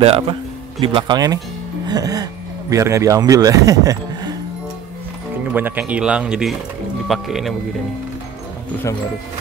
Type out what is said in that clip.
Ada apa di belakangnya nih? Biar nggak diambil ya. Kayaknya banyak yang hilang, jadi dipakai ini begini nih. Tulisan baru.